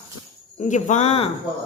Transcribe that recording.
இங்கே வா.